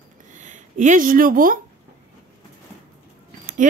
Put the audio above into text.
يجلب.